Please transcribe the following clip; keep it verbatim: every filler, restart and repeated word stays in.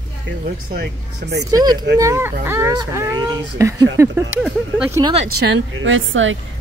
It looks like somebody took an ugly prom dress from the eighties and chopped the bottom. Like, you know that trend where it's like,